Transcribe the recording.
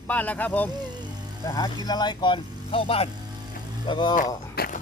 บ้านแล้วครับผม ไปหากินอะไรก่อนเข้าบ้าน แล้วก็